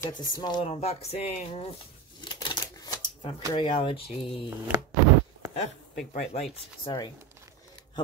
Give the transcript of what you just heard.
That's a small little unboxing from Curiology. Ugh, big bright lights. Sorry.